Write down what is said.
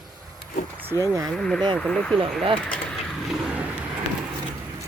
เสียหญ้ายามมื้อแลงกันเด้อพี่น้องเด้อ